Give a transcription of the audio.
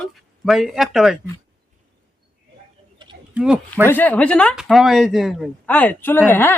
ভাই একটা ভাই। ভাই। হয়েছে, হয়েছে না? হ্যাঁ ভাই, এই যে ভাই। আয় চলে যায়, হ্যাঁ।